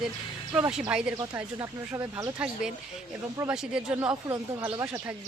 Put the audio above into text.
প্রবাসী ভাইদের কথা। এর জন্য আপনারা সবাই ভালো থাকবেন এবং প্রবাসীদের জন্য অফুরন্ত ভালোবাসা থাকবে।